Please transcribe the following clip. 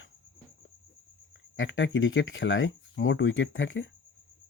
একটা ক্রিকেট খেলায় মোট উইকেট থাকে।